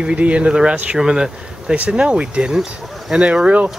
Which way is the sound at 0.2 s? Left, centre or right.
Right.